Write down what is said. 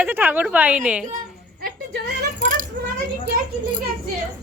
ঠাকুর পাইনে। একটু জোরে জোরে পড়ে শোনা দেখি কে কি লিখেছে।